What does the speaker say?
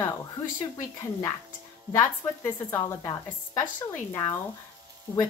Who should we connect? That's what this is all about, especially now with